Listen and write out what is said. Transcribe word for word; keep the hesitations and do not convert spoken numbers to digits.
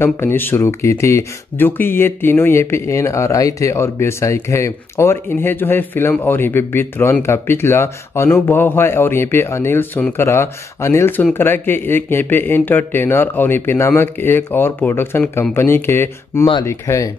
Company शुरू की थी, जो कि ये तीनों यहाँ पे N R I थे और व्यवसायिक है और इन्हें जो है फिल्म और यहाँ पे वितरण का पिछला अनुभव है। और यहाँ पे अनिल सुनकरा अनिल सुनकरा के एक यहाँ पे एंटरटेनर और यहाँ पे नामक एक और प्रोडक्शन कंपनी के मालिक है।